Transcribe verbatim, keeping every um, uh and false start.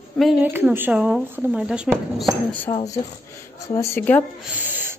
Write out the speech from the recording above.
Мекунам шаво, худам майдаш мекунам савзи. Хулоси гап.